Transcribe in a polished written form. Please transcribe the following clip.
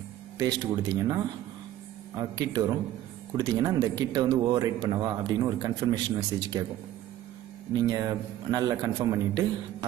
Paste கொடுத்தீங்கன்னா kit வரும். கொடுத்தீங்கன்னா இந்த கிட்டை வந்து ஓவர் ரைட் பண்ணவா அப்படின்னு ஒரு கன்ஃபர்மேஷன் மெசேஜ் கேட்கும். நீங்கள் நல்லா கன்ஃபார்ம் பண்ணிவிட்டு.